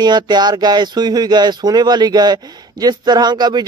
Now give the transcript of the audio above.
तैयार गाय, सुई हुई गाय, सूने वाली गाय, जिस तरह का भी।